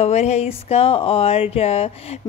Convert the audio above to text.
Cover है इसका। और।